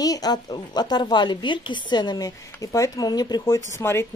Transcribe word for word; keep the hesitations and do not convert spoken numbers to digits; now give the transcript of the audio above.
От, оторвали бирки с ценами, и поэтому мне приходится смотреть.